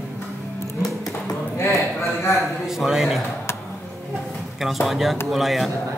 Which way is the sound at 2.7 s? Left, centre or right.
Centre.